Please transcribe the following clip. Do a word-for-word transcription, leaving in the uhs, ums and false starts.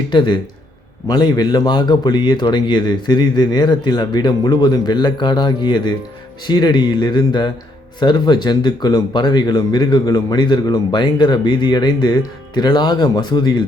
விட்டது. மழை வெள்ளமாக பொழியத் தொடங்கியது. சிறிது நேரத்தில் அவ்விடம் முழுவதும் வெள்ளக்காடாகியது. ஷீரடியிலிருந்த சர்வ ஜந்துக்களும் பறவைகளும் மிருகங்களும் மனிதர்களும் பயங்கர பீதியடைந்து திரளாக மசூதியில்.